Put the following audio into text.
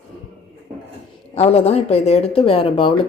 அவ்வளோதான். இப்போ இதை எடுத்து வேறு பவுலுக்கு.